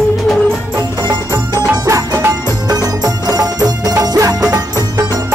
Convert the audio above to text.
(no speech)